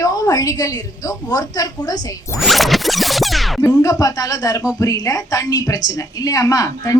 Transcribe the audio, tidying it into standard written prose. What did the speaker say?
வழிகள் இருந்தும் ஒருத்தர் கூட செய்யும். எங்க பார்த்தாலும் தருமபுரியில தண்ணி பிரச்சனை இல்லையாம்மா?